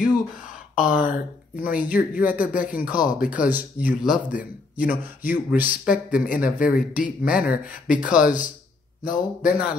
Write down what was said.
You are, I mean, you're at their beck and call because you love them. You know, you respect them in a very deep manner because, no, they're not.